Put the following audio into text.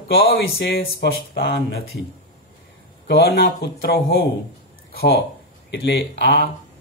ક વિશે સ્પષ્ટતા નથી. ક ના પુત્ર હોવું ખ એટલે આ.